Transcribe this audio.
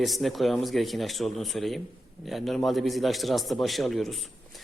İçerisinde koymamız gereken ilaçlar olduğunu söyleyeyim. Yani normalde biz ilaçları hasta başı alıyoruz.